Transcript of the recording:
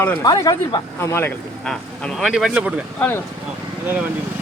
மாலை கழிச்சிருப்பா. ஆ, மாலை கழட்டி. ஆ, ஆமாம், வண்டியில் போட்டுங்க. வண்டி.